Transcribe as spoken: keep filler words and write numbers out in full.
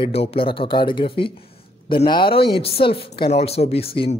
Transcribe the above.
Doppler echocardiography. The narrowing itself can also be seen.